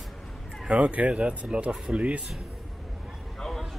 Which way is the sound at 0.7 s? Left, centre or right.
Right.